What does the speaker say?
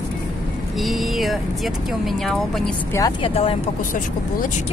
И детки у меня оба не спят. Я дала им по кусочку булочки.